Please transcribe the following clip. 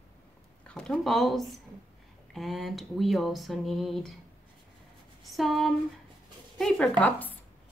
Cotton balls, and we also need some paper cups.